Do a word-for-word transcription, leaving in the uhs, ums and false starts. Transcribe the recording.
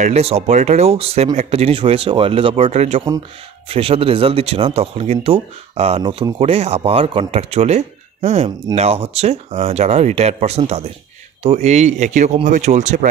Wireless অপারেটরেও same একটা জিনিস হয়েছে। ওয়্যারলেস অপারেটরের যখন ফ্রেশারদের রেজাল্ট দিচ্ছে না, তখন কিন্তু নতুন করে আবার কন্ট্রাকচুয়ালে, হ্যাঁ, নেওয়া হচ্ছে যারা রিটায়ার্ড পারসন তাদের। তো এই একই রকমভাবে চলছে প্রায়।